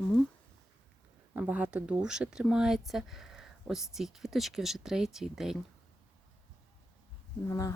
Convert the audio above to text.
Тому набагато довше тримається. Ось ці квіточки вже третій день. Вона.